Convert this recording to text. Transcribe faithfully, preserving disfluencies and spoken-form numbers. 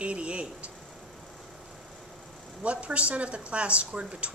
eighty-eight. What percent of the class scored between